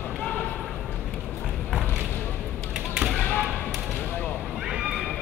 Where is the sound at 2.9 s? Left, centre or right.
Centre.